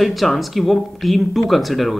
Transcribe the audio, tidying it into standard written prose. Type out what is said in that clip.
Chance कि वो team 2 consider हो।